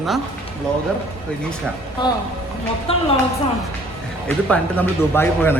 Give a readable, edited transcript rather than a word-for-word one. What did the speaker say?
Blogger Rineesha. മൊത്തം vlogs ആണ്. ഇത് പണ്ട് നമ്മൾ ദുബായി പോയാണ്.